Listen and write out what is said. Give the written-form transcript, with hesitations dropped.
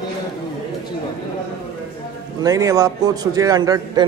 नहीं, अब आपको सोचिए अंडर 10।